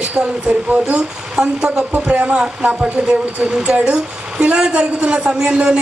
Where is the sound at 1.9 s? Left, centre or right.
Right.